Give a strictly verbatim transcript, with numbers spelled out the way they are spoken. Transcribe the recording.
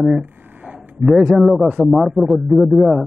దేశంలో కాస్త మార్పులు కొద్ది కొద్దిగా.